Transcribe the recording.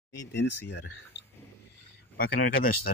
Deniz hıyarı. Bakın arkadaşlar.